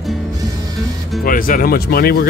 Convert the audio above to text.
What, is that how much money we're